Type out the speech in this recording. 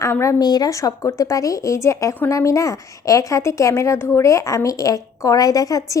আমরা মেয়েরা সব করতে পারি। এই যে এখন আমি না এক হাতে ক্যামেরা ধরে আমি এক কড়াই দেখাচ্ছি।